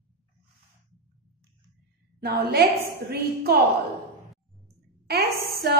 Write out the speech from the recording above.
Now let's recall. S.